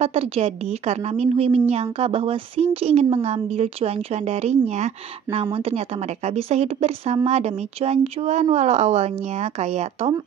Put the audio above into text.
Terjadi karena Minhui menyangka bahwa Shinji ingin mengambil cuan-cuan darinya, namun ternyata mereka bisa hidup bersama demi cuan-cuan walau awalnya kayak Tom.